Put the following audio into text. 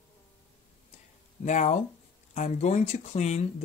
Now, I'm going to clean the